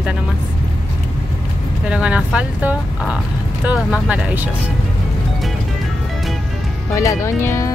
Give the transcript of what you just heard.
Nomás. Pero con asfalto, todo es más maravilloso. Hola, doña.